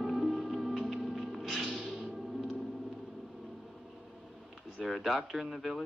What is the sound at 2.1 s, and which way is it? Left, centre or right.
Music, centre.